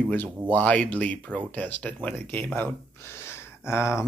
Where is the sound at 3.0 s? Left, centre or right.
Left.